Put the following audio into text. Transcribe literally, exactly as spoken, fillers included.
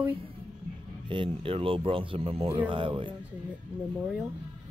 In Irlo Bronson Memorial Highway. Memorial.